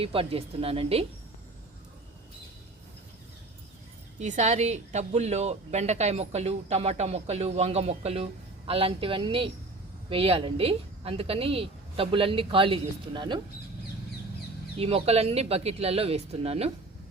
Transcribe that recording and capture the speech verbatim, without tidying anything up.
Repot చేస్తున్నానండి. ఈసారి టబ్బుల్లో బెండకాయ మొక్కలు, టమాటా మొక్కలు, వంగ మొక్కలు అలాంటివన్నీ వేయాలండి. అందుకని టబ్బులన్నీ ఖాళీ చేస్తున్నాను. ఈ మొక్కలన్నీ బకెట్లలో వేస్తున్నాను.